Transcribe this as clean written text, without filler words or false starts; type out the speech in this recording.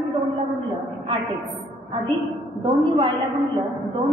2ला गुणलं 8x अधिक 2 वायला गुणलं 2.